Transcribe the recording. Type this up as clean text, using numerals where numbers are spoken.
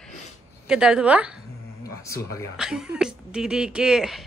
क्या दर्द हुआ? आंसू आ गया। दीदी के।